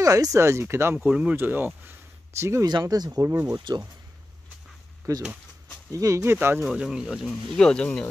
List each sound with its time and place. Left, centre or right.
0.0 s speech: right
0.9 s speech: centre
1.9 s a sound: right
2.8 s speech: right
3.7 s speech: right
5.1 s speech: right
6.2 s speech: right
6.7 s speech: centre
7.5 s speech: centre